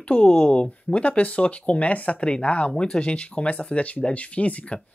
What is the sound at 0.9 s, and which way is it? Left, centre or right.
Speech, left.